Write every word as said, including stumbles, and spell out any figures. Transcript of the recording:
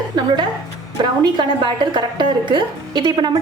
நம்மளோட ப்ரௌனிக்கான பேட்டர் கரெக்டாக இருக்குது. இதை இப்போ நம்ம